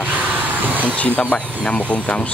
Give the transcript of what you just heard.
0987 5108.